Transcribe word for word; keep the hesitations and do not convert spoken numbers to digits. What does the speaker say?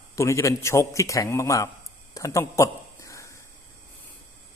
ตัวนี้จะเป็นโช้คที่แข็งมากๆ ท่านต้องกด